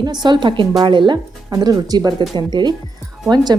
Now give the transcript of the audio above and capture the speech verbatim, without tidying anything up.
ಸ್ವಲ್ಪ ಹಾಕಿನ, ಭಾಳ ಇಲ್ಲ, ಅಂದ್ರೆ ರುಚಿ ಬರ್ತೈತಿ ಅಂತೇಳಿ. ಒಂದು.